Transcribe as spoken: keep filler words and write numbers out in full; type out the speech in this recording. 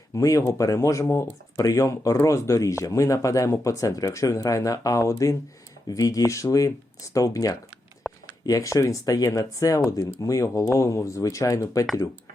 Ми його переможемо в прийом роздоріжжя. Ми нападаємо по центру. Якщо він грає на А один, відійшли стовбняк. Якщо він стає на С один, ми його ловимо в звичайну петлю.